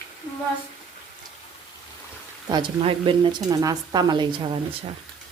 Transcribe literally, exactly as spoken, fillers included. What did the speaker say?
મસ્ત. તો આજે માઇકબેનને છે ને નાસ્તામાં લઈ જવાની છે.